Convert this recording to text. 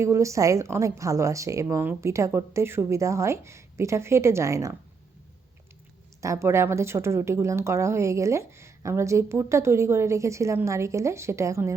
এগুলোর সাইজ অনেক ভালো আসে এবং পিঠা করতে সুবিধা হয়, পিঠা ফেটে যায় না। তারপরে আমাদের ছোট রুটিগুলো করা হয়ে গেলে আমরা যে পুরটা তৈরি করে রেখেছিলাম নারিকেলের, সেটা এখন এর